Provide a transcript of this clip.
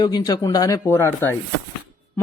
ఉపయోగించకుండానే పోరాడతాయి.